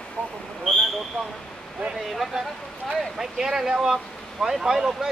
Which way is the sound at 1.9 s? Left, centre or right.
Centre.